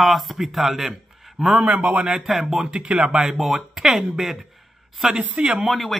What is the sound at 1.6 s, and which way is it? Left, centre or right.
Speech, right.